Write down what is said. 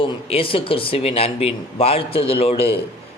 இயேசு கிறிஸ்துவின் அன்பின் வாழ்த்துதலோடு.